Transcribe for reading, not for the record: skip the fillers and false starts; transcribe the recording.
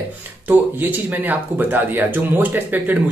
तो ये चीज मैंने आपको बता दिया। जो मोस्ट एक्सपेक्टेड।